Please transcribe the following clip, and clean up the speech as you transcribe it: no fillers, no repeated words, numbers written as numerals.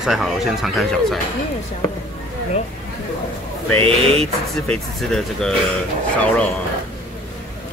菜好了，我先尝看小菜。有。肥滋滋、肥滋滋的这个烧肉啊。